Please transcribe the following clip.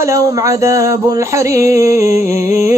ولهم عذاب الحريق.